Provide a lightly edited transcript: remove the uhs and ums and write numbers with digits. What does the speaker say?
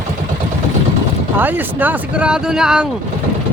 Ayos na, sigurado na ang